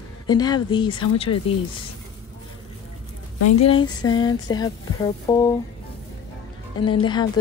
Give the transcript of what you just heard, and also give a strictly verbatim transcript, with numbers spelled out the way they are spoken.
Then they have these. How much are these? ninety-nine cents. They have purple. And then they have the